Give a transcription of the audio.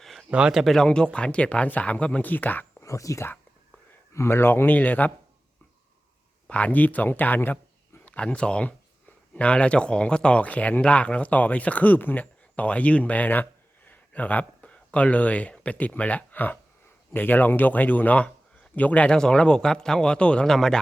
เนาะจะไปลองยกผาน7ผาน3ครับมันขี้กากเนาะขี้กาก มาลองนี่เลยครับ ผาน22จานครับ ตัน2นะแล้วเจ้าของก็ต่อแขนลากแล้วก็ต่อไปสักคืบนึงเนี่ยต่อให้ยื่นไปนะครับ ก็เลยไปติดมาแล้วอ่ะ เดี๋ยวจะลองยกให้ดูเนาะยกได้ทั้งสองระบบครับทั้งออโต้ทั้งธรรมดา